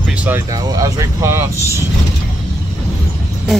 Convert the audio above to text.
Side now as we pass.